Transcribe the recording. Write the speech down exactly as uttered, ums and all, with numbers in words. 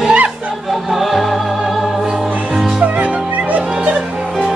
Of the heart.